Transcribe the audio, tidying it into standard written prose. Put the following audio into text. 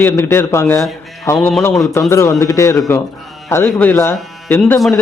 இருந்துக்கிட்டே இருப்பாங்க. அவங்க மூலம் உங்களுக்கு தொந்தரவு வந்துக்கிட்டே இருக்கும். அதுக்கு பதிலாக எந்த மனிதர்.